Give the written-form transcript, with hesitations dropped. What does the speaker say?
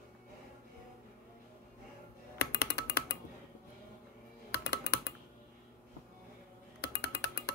(no speech)